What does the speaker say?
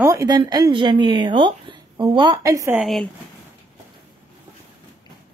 إذا الجميع هو الفاعل.